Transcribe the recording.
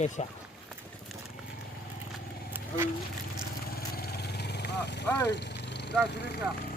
Suresh.